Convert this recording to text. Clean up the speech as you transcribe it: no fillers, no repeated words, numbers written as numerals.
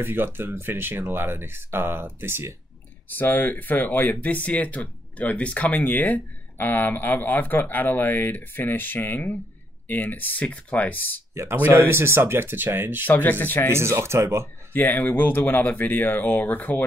Have you got them finishing in the ladder this year? So for this year, this coming year, I've got Adelaide finishing in sixth place. Yeah, and we know this is subject to change. Subject to change. This is October. Yeah, and we will do another video or record.